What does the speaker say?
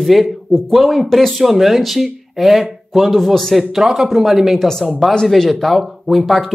Ver o quão impressionante é quando você troca para uma alimentação base vegetal, o impacto.